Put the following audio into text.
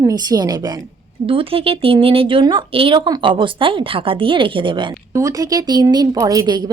মিশিয়ে নেবেন। 2 থেকে 3 দিনের জন্য এই রকম অবস্থায় ঢাকা দিয়ে রেখে দেবেন। 2 থেকে 3 দিন পরেই দেখবেন।